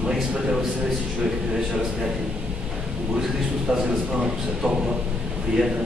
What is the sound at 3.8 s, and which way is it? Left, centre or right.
Speech, centre.